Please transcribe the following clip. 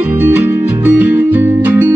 (no speech)